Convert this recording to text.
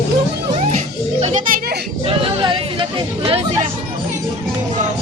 Huwag na tayo na. Wala na sila, te. Wala na sila.